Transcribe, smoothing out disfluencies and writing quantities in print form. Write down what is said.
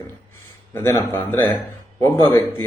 ಅದೇನಪ್ಪ ಅಂದರೆ, ಒಬ್ಬ ವ್ಯಕ್ತಿ.